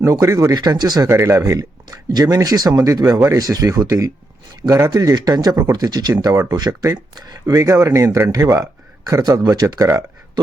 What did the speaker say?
नोकरीत वरिष्ठांचे सहकार्य लाभेल. जमिनीशी संबंधित व्यवहार यशस्वी होतील. घरातील ज्येष्ठांच्या प्रकृतीची चिंता वाटू शकते. वेगावर नियंत्रण ठेवा. खर्चात बचत करा.